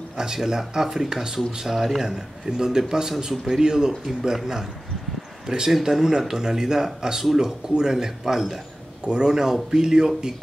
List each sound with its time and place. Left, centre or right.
0.2 s a man's voice: centre
5.7 s a man's voice: centre